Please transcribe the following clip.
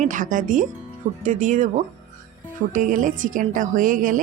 ঢাকা দিয়ে ফুটতে দিয়ে দেবো। ফুটে গেলে চিকেনটা হয়ে গেলে।